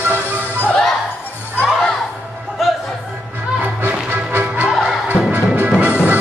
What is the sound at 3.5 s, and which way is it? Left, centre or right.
Music, right.